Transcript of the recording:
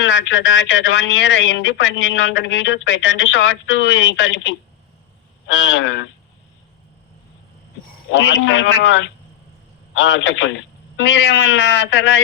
అట్లా దాటారు. 1 ఇయర్ అయ్యింది. 1200 వీడియోస్ పెట్టా, అంటే షార్ట్స్ కలిపి. చెప్పండి. మీరేమన్నా సలహా?